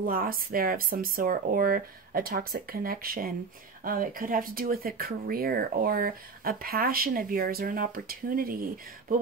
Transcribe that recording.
Loss there of some sort, or a toxic connection. It could have to do with a career or a passion of yours or an opportunity. But